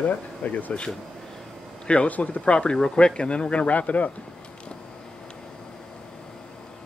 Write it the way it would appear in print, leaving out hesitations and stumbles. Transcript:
That? I guess I shouldn't. Here, let's look at the property real quick, and then we're going to wrap it up.